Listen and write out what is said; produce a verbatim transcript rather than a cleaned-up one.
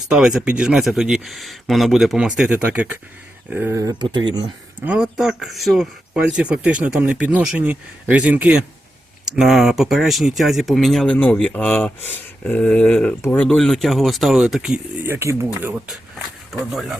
Ставиться, підіжметься, тоді можна буде помастити так, як е, потрібно. А от так, все, пальці фактично там не підношені, резинки на поперечній тязі поміняли нові, а е, продольну тягу оставили такі, як і були. От продольна.